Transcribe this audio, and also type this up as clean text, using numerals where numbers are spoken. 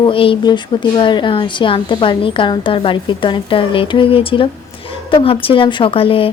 এই বৃহস্পতিবার সে আনতে পারেনি, কারণ তার বাড়ি ফিরতে অনেকটা লেট হয়ে গিয়েছিল। তো ভাবছিলাম সকালে।